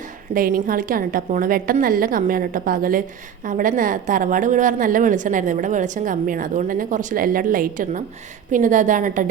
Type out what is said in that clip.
Dining ഹാളിലേക്കാണ് കേട്ടോ പോണത്. വെട്ടം നല്ല കമ്മിയാണ് കേട്ടോ പകൽ. അവിടെ തറവാട് വീട് പറഞ്ഞാൽ നല്ല വെളിച്ചമുണ്ടായിരുന്നു. ഇവിടെ വെളിച്ചം കമ്മിയാണ്. അതുകൊണ്ട് തന്നെ കുറച്ച് എല്ലായിടും ലൈറ്റ് ഇടണം. പിന്നെ അതാണ് കേട്ടോ.